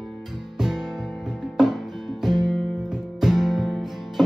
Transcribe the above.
(no speech)